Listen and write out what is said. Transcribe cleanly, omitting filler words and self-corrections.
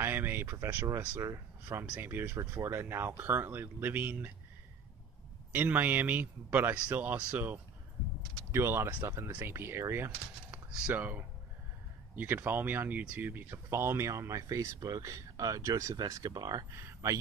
I am a professional wrestler from St. Petersburg, Florida, now currently living in Miami, but I still also do a lot of stuff in the St. Pete area. So you can follow me on YouTube. You can follow me on my Facebook, Joseph Escobar. My